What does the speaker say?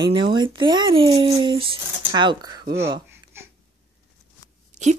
I know what that is. How cool. Keep